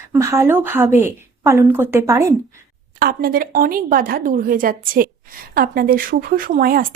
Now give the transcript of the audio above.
ভালোভাবে পালন করতে পারেন, আপনাদের অনেক বাধা দূর হয়ে যাচ্ছে। আপনাদের শুভ সময় আসতে।